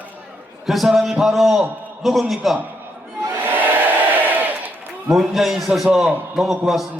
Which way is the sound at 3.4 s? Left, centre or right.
Right.